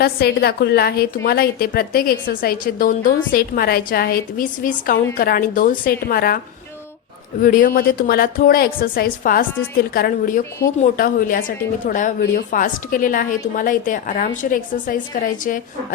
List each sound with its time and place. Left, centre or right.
0.0 s a woman's voice: left
7.4 s a woman's voice: left